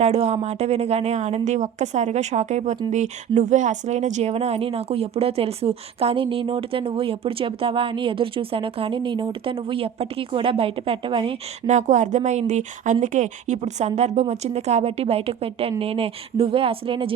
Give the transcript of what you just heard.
ఆ మాట వినగానే ఆనంది ఒక్కసారిగా షాక్ అయిపోతుంది. నువ్వే అసలైన జీవన అని నాకు ఎప్పుడో తెలుసు, కానీ నీ నోటితో నువ్వు ఎప్పుడు చెబుతావా అని ఎదురు చూశాను. కానీ నీ నోటితో నువ్వు ఎప్పటికీ కూడా బయట పెట్టవని నాకు అర్థమైంది. అందుకే ఇప్పుడు సందర్భం వచ్చింది కాబట్టి బయటకు పెట్టాను నేనే. నువ్వే అసలైన.